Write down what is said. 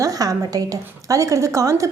Haematite. அதுக்கடுத்து காந்த